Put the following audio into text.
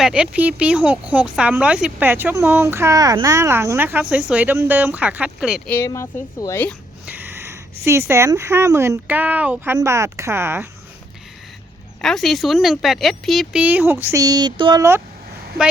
8 SP ปี 66 318 ชั่วโมงค่ะ หน้าหลังนะคะ สวยๆ เดิมๆ ค่ะ คัดเกรด A มาสวยๆ 459,000 บาทค่ะ L4018 SP ปี 64 ตัวรถ ใบ